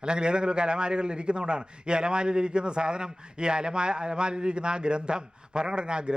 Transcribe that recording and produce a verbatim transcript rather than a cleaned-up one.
അല്ലെങ്കിൽ ഏതെങ്കിലുമൊക്കെ അലമാരികളിൽ ഇരിക്കുന്നതുകൊണ്ടാണ്. ഈ അലമാരിയിലിരിക്കുന്ന സാധനം, ഈ അലമാ അലമാരിയിലിരിക്കുന്ന ആ ഗ്രന്ഥം, ഭരണഘടനാ ഗ്രന്ഥം.